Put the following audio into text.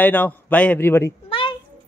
Bye now, bye everybody. Bye.